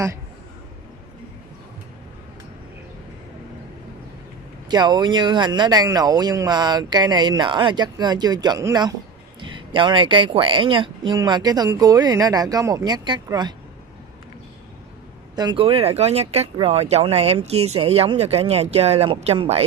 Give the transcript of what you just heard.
Chậu như hình nó đang nụ nhưng mà cây này nở là chắc chưa chuẩn đâu. Chậu này cây khỏe nha, nhưng mà cái thân cuối thì nó đã có một nhát cắt rồi. Thân cuối nó đã có nhát cắt rồi. Chậu này em chia sẻ giống cho cả nhà chơi là 170.